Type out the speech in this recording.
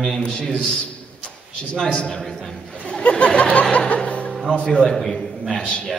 Mean, she's nice and everything. I don't feel like we mesh yet.